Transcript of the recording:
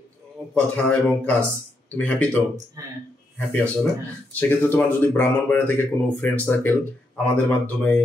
কথা এবং কাজ তুমি হ্যাপি তো? হ্যাঁ। হ্যাপি আছো না? হ্যাঁ। সেক্ষেত্রে তোমার যদি ব্রাহ্মণবাড়িয়া থেকে কোনো ফ্রেন্ড সার্কেল আমাদের মাধ্যমে।